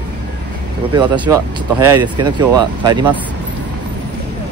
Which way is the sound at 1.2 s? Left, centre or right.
Centre.